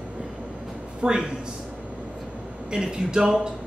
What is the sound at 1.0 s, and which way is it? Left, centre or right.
Speech, right.